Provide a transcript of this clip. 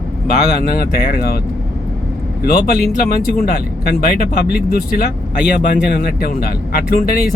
బాగా అందంగా తయారు కావద్దు. లోపల ఇంట్లో మంచిగా ఉండాలి, కానీ బయట పబ్లిక్ దృష్టిలో అయ్యా బంజన్ అన్నట్టే ఉండాలి. అట్లుంటేనే ఈ